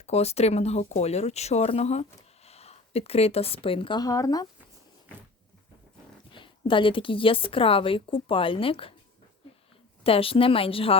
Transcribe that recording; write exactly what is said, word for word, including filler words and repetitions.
Такого стриманого кольору чорного. Підкрита спинка гарна. Далі такий яскравий купальник. Теж не менш гарний.